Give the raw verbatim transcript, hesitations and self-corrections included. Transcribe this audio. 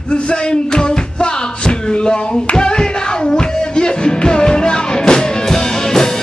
The same clothes far too long. Going out with, yes, you're going out with.